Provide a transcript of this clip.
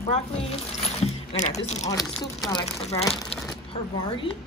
Broccoli. And I got this from Aldi's too, because I like Havarti.